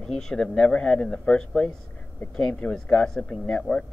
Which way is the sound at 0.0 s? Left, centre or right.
Centre.